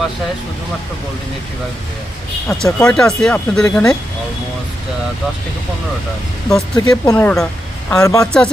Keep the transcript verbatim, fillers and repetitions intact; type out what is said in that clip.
বাসায় শুধুমাত্র গোল্ডেন রিট্রিভারগুলো আছে। আচ্ছা, কয়টা আছে আপনাদের এখানে? অলমোস্ট দশ থেকে পনেরোটা আছে। দশ থেকে পনেরোটা। আর বাচ্চা আছে?